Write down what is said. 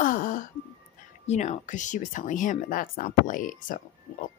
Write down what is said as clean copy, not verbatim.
You know, because she was telling him that's not polite. So, well,